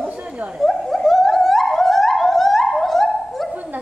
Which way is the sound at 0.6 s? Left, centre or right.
Centre.